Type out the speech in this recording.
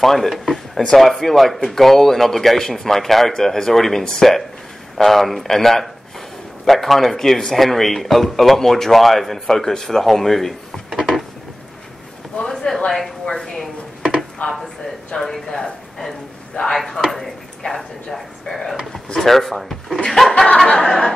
Find it. And so I feel like the goal and obligation for my character has already been set. And that kind of gives Henry a lot more drive and focus for the whole movie. What was it like working opposite Johnny Depp and the iconic Captain Jack Sparrow? It's terrifying.